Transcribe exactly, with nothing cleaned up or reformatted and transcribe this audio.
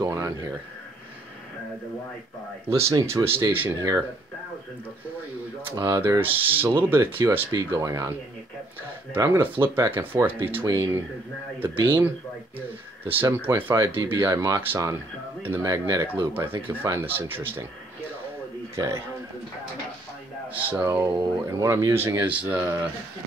Going on here. Listening to a station here, uh, there's a little bit of Q S B going on, but I'm gonna flip back and forth between the beam, the seven point five D B I Moxon, and the magnetic loop. I think you'll find this interesting. Okay, so, and what I'm using is the